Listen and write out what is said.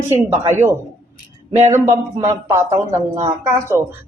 Ba kayo? Meron bang magpataw ng kaso?